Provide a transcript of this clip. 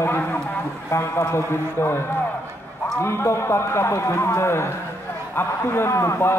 Kangkapé gínné, nitom tatkapé gínné, appíngém lupa.